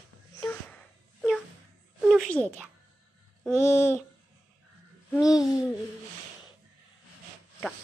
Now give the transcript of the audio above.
Ну, Федя. Не.